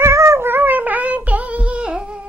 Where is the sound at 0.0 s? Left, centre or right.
Right.